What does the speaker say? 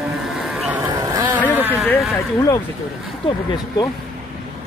달려볼게요, 이제. 자, 이제 올라와 보세요, 이쪽으로. 속도 볼게요, 속도.